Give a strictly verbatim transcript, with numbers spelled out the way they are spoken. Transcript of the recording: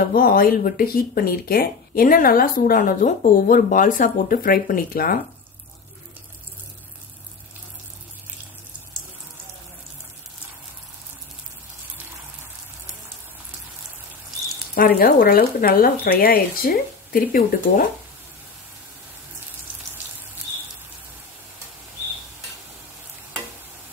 Oil விட்டு heat பண்ணியிருக்கேன். எண்ணெய் நல்லா சூடானதும் இப்போ ஒவ்வொரு பால்ஸாக போட்டு ஃப்ரை பண்ணிக்கலாம். பாருங்க, ஓரளவுக்கு நல்லா ஃப்ரை ஆயிடுச்சு. திருப்பி விட்டுக்குவோம்.